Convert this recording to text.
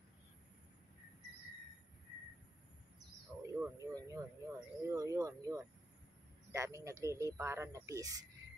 Oh, yun, yun, yun, yun, yun, yun, yun. Daming nagliliparan na bees.